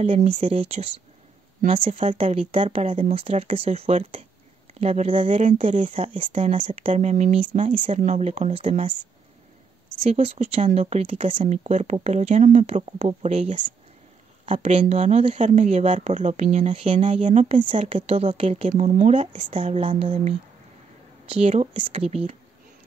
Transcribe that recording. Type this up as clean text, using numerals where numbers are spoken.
Valer mis derechos. No hace falta gritar para demostrar que soy fuerte. La verdadera entereza está en aceptarme a mí misma y ser noble con los demás. Sigo escuchando críticas a mi cuerpo, pero ya no me preocupo por ellas. Aprendo a no dejarme llevar por la opinión ajena y a no pensar que todo aquel que murmura está hablando de mí. Quiero escribir.